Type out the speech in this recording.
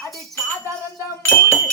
அடி காதறந்த மூடி.